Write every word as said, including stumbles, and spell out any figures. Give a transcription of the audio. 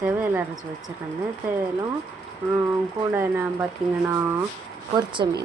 துவையல் அரைச்சி வச்சுருந்தேன். துவையலும் கூட என்ன பார்த்திங்கன்னா பொரிச்ச மீன்.